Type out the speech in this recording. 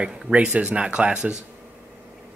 Races, not classes.